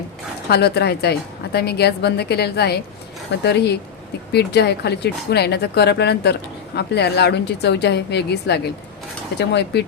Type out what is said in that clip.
हलवत राहायचं आहे. आता मी गॅस बंद केलेलाच आहे, पण तरीही पीठ जे आहे खाली चिटकू नये, नाही तर करपल्यानंतर आपल्या लाडूंची चव जी आहे वेगळीच लागेल. त्याच्यामुळे पीठ.